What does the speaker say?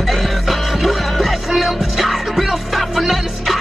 We don't stop for nothing.